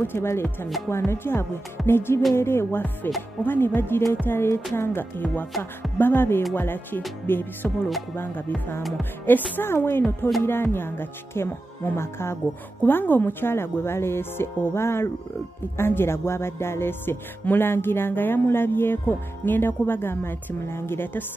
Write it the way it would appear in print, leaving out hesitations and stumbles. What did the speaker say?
Tebaleeta mikwano gyabwe ne gibeera ewaffe oba ne bagireetaleeta nga ewaka, baba beewala ki byebisobola okuba nga bivaamu. Essaawa eno toliraanyanga kikemo mu maka go, kubanga omukyala gwe baleese oba Angela gw'abadde aleese, Mulangira nga yamulabyeko. Ŋŋenda kubagamba nti Mulangira.